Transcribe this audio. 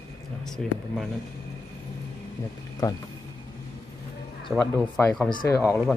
สวิงประมาณนั้น เดี๋ยวปิดก่อน จะวัดดูไฟคอมเพรสเซอร์ออกหรือเปล่า